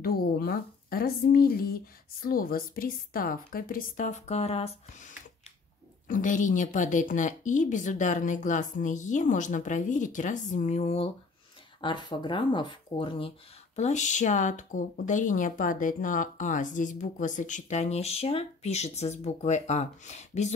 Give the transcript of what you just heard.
Дома, размели, слово с приставкой, приставка раз. Ударение падает на «и», безударный гласный «е», можно проверить, размел. Орфограмма в корне. Площадку. Ударение падает на «а». Здесь буква сочетания «щ» пишется с буквой «а».